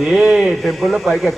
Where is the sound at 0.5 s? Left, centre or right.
Centre.